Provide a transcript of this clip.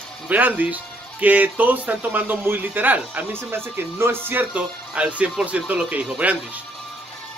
Brandish, que todos están tomando muy literal. A mí se me hace que no es cierto al 100% lo que dijo Brandish.